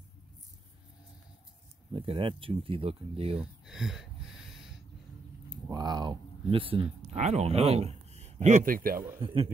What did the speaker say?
Look at that toothy looking deal. Wow. Missing, I don't know. I don't think that.